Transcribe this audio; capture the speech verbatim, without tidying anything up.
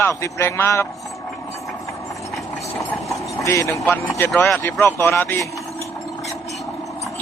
ก้าสิบแรงม้าครับ ที่ หนึ่งพันเจ็ดร้อยห้าสิบ รอบต่อนาที